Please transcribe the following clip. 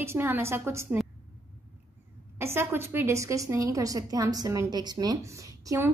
में हम ऐसा कुछ भी डिस्कस नहीं कर सकते हम सिमेंटिक्स में। क्यों?